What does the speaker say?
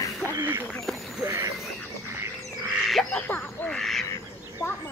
Look at that one. That.